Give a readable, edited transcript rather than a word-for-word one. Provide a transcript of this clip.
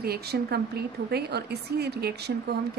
reaction complete हो गई और इसी रिएक्शन को हम